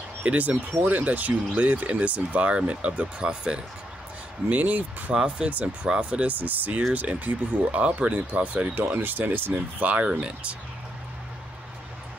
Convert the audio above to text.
It is important that you live in this environment of the prophetic. Many prophets and prophetess and seers and people who are operating the prophetic don't understand it's an environment.